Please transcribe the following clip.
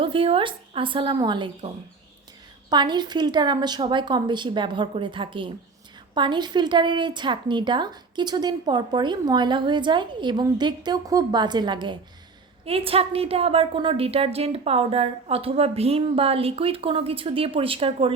Viewers, আসসালামু আলাইকুম। পানির ফিল্টার আমরা সবাই কম বেশি ব্যবহার করে থাকি। পানির ফিল্টারের এই ছাঁকনিটা কিছুদিন পরপরই ময়লা হয়ে যায় এবং দেখতেও খুব বাজে লাগে। এই ছাঁকনিটা আবার কোনো ডিটারজেন্ট পাউডার অথবা ভিম বা লিকুইড কোনো কিছু দিয়ে পরিষ্কার করলে